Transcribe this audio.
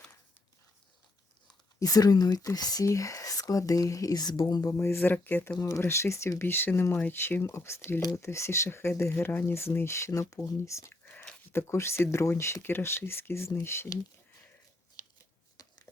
І зруйнуйте всі склади із бомбами, із ракетами. В рашистів більше немає чим обстрілювати. Всі шахеди, герані знищено повністю. А також всі дронщики рашистські знищені.